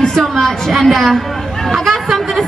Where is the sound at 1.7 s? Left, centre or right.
Centre.